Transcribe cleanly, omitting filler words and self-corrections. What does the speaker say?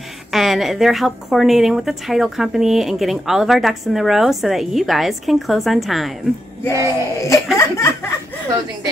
And their help coordinating with the title company and getting all of our ducks in the row so that you guys can close on time. Yay! Closing day.